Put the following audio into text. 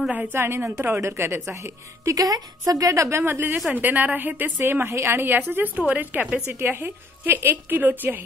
राहायचं आणि नंतर ऑर्डर करायचं आहे. ठीक आहे, सगळ्या डब्यामधले जे कंटेनर आहे ते सेम आहे आणि याचं जे स्टोरेज कॅपॅसिटी आहे हे 1 किलोची आहे.